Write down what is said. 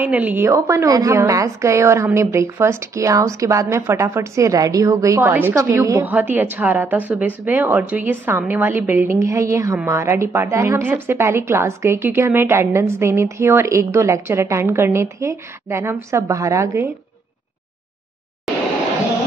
Finally ये open हो गया। हम मैस गए और हमने ब्रेकफास्ट किया। उसके बाद मैं फटाफट से रेडी हो गई। कॉलेज का व्यू बहुत ही अच्छा आ रहा था सुबह सुबह। और जो ये सामने वाली बिल्डिंग है ये हमारा डिपार्टमेंट है। हम सबसे पहले क्लास गए क्योंकि हमें अटेंडेंस देनी थी और एक दो लेक्चर अटेंड करने थे। Then हम सब बाहर आ गए।